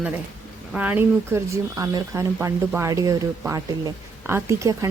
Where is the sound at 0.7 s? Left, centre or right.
Centre.